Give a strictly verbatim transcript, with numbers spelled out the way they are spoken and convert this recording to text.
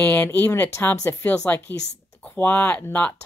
And even at times it feels like he's quiet, not